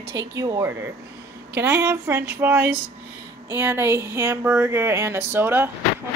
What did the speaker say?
Take your order. Can I have French fries and a hamburger and a soda?